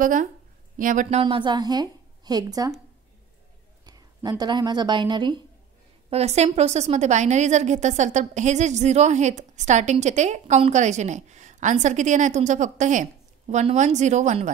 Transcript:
बघा, या बटनावर माझा आहे हेक्झा, नंतर आहे माझा बायनरी. बघा, सेम प्रोसेसमध्ये बायनरी जर घेत असाल तर हे जे झिरो आहेत स्टार्टिंगचे ते काउंट करायचे नाही. आन्सर किती येणार तुमचं? फक्त हे 11011.